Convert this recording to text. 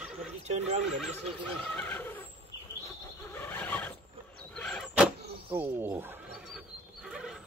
Nobody turned around then, just Oh.